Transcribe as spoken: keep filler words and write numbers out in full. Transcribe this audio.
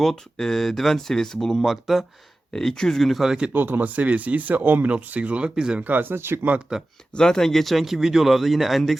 E, direnç seviyesi bulunmakta. E, iki yüz günlük hareketli ortalama seviyesi ise on bin otuz sekiz olarak bizlerin karşısına çıkmakta. Zaten geçenki videolarda yine endeks